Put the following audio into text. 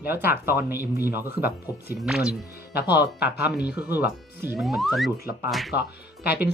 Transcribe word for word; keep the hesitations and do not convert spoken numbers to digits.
แล้วจากตอนใน MV เนาะก็คือแบบผมสีน้ำเงิน แล้วพอตัดภาพอันนี้ก็คือแบบสีมันเหมือนจะหลุดแล้วปะก็กลายเป็น